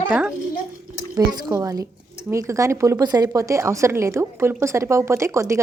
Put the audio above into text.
వేసుకోవాలి. మీకు కానీ పులుపు సరిపోతే అవసరం లేదు, పులుపు సరిపోకపోతే కొద్దిగా.